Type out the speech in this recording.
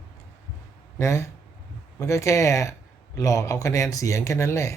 นะ มันก็แค่หลอกเอาคะแนนเสียงแค่นั้นแหละ